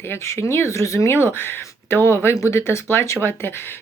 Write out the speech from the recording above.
Якщо ні, зрозуміло, то ви будете сплачувати.